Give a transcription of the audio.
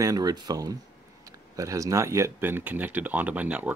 Android phone that has not yet been connected onto my network.